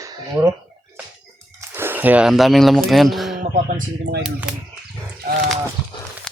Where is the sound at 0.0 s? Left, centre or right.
Centre.